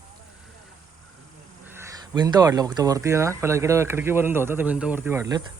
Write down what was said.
भिंत वाढलं फक्त वरती आहे ना, पहिला इकडे खिडकीपर्यंत होता, तर भिंत वरती वाढलेत.